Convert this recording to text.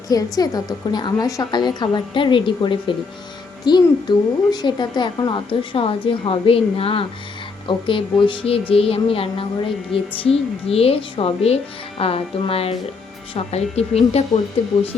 খেলছে, ততক্ষণে আমার সকালের খাবারটা রেডি করে ফেলি। কিন্তু সেটা তো এখন অত সহজে হবে না। ওকে বসিয়ে যেই আমি রান্নাঘরে গেছি, গিয়ে সবে তোমার সকালের টিফিনটা করতে বসি।